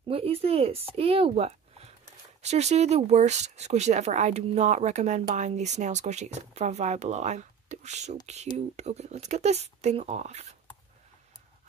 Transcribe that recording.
What is this? Ew. Seriously, the worst squishies ever. I do not recommend buying these snail squishies from Five Below. They're so cute. Okay, let's get this thing off.